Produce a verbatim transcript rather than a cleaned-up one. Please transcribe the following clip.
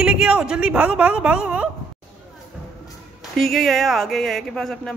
लेके आओ जल्दी, भागो भागो भागो भागो। ठीक है, यह आ गया, यह के पास अपना।